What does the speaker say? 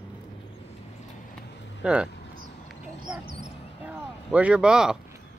Huh. Where's your ball?